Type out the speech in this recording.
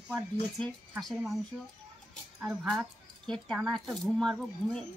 পর দিয়েছে হাঁসের মাংস আর ভাত খেয়ে টানা একটা ঘুম মারবো, ঘুমে।